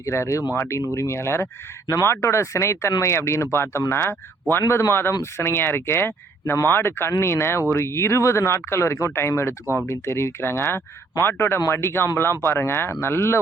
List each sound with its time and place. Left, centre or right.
0.0 s speech: left
0.5 s speech: left
0.8 s speech: left